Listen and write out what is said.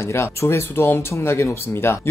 아니라 조회수도 엄청나게 높습니다.